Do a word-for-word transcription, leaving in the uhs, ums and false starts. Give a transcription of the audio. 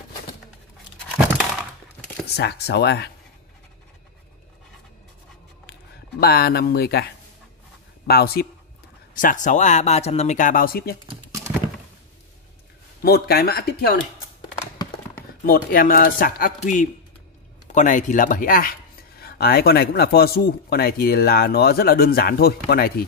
Sạc sáu A ba trăm năm mươi k bao ship. Sạc sáu A ba trăm năm mươi k bao ship nhé. Một cái mã tiếp theo này, một em sạc ắc quy, con này thì là bảy A. Đấy, con này cũng là Forsu, con này thì là nó rất là đơn giản thôi. Con này thì